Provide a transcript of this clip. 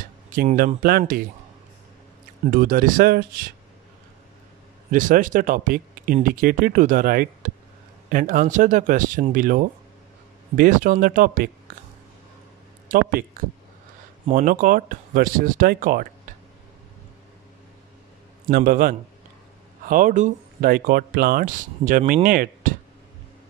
Kingdom Plantae. Do the research. Research the topic indicated to the right and answer the question below based on the topic. Topic: Monocot versus dicot. Number 1. How do dicot plants germinate?